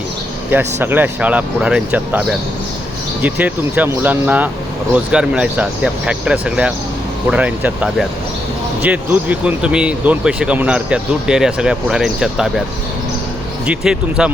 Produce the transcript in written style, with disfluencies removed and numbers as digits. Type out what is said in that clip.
त्या सगळ्या शाळा पुढाऱ्यांच्या ताब्यात. जिथे तुमच्या मुलांना रोजगार मिळायचा त्या फॅक्टऱ्या सगळ्या पुढाऱ्यांच्या ताब्यात. जे दूध विकून तुम्ही दोन पैसे कमवणार त्या दूध डेऱ्या सगळ्या पुढाऱ्यांच्या ताब्यात. जिथे तुमचा